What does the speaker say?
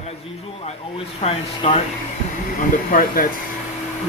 As usual, I always try and start on the part that's